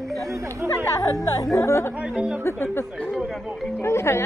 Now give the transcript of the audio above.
看起来很冷。他已经认不得是谁，所以我想说我去。看起来。